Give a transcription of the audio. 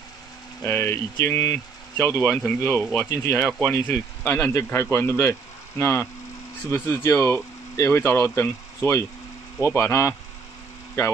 已经消毒完成之后，我进去还要关一次，按按这个开关，对不对？那是不是就也会照到灯？所以我把它改。